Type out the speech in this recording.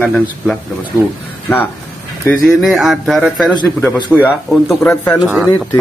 Kandang sebelah Bunda Bosku. Nah, di sini ada Red Venus nih Bunda Bosku ya. Untuk Red Venus ini.